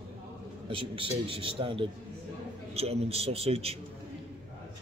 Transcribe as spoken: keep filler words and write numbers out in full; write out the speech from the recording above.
As you can see, it's your standard German sausage.